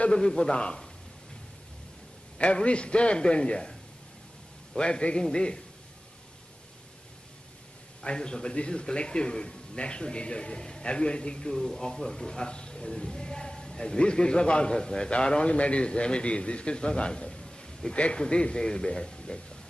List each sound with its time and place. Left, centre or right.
0.2 s a man's voice: centre
2.3 s a man's voice: left
4.7 s a man's voice: left
8.0 s a man's voice: left
11.5 s a man's voice: centre
17.9 s a man's voice: left